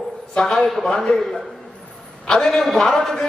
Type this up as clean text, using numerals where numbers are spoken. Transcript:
ಸಹಾಯಕ್ಕೆ ಬರಂಗೇ ಇಲ್ಲ. ಅದೇ ನೀವು ಭಾರತ.